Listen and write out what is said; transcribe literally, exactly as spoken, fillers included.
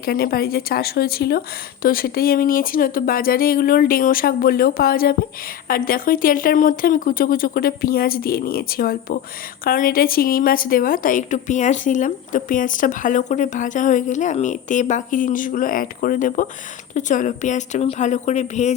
এখানে বাড়িতে চাষ হয়েছিল, তো সেটাই আমি নিয়েছি, নয়তো বাজারে এগুলোর ডেঙ্গো শাক বললেও পাওয়া যাবে। আর দেখো, এই তেলটার মধ্যে আমি কুচো কুচো করে পেঁয়াজ দিয়ে নিয়েছি অল্প, কারণ এটা চিংড়ি মাছ দেওয়া, তাই একটু পেঁয়াজ দিলাম। তো পেঁয়াজটা ভালো করে ভাজা হয়ে গেলে আমি এতে বাকি জিনিসগুলো অ্যাড করে দেবো। তো চলো, পেঁয়াজটা আমি ভালো করে ভেজে।